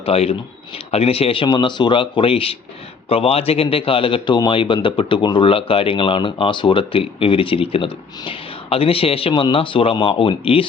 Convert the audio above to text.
ആയിരുന്നു. അതിനുശേഷം വന്ന സൂറ ഖുറൈശ് പ്രവാചകന്റെ കാലഘട്ടവുമായി ബന്ധപ്പെട്ടുകൊണ്ടുള്ള കാര്യങ്ങളാണ് ആ സൂറത്തിൽ വിവരിച്ചിരിക്കുന്നത്. അതിനുശേഷം വന്ന സൂറ മാഊൻ, ഈ